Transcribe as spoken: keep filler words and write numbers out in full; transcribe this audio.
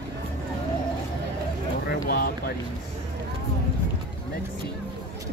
Au revoir, Paris. Merci.